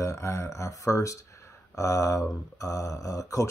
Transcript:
Our first coach.